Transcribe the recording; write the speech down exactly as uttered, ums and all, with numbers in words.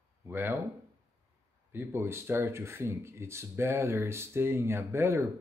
Well, people start to think it's better stay in a better.